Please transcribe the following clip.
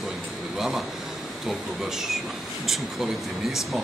Stojim tu pred vama, toliko baš učinkoviti nismo.